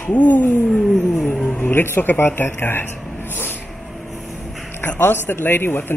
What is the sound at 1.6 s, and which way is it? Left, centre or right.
Speech, left.